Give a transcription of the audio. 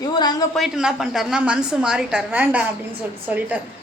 இவர் அங்கே போயிட்டு என்ன பண்ணிட்டாருன்னா மனசு மாறிட்டார், வேண்டாம் அப்படின்னு சொல்லிட்டார்.